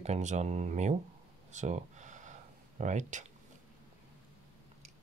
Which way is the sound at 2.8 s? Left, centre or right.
Centre.